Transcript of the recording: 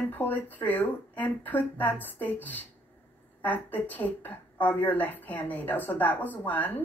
And pull it through and put that stitch at the tip of your left hand needle. So that was one.